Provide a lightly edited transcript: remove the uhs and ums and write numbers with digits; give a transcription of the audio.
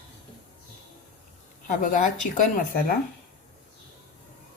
हा बघा, हा चिकन मसाला.